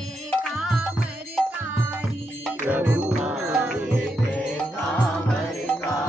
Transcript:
कामर कारी। प्रभु माथे पे कामर।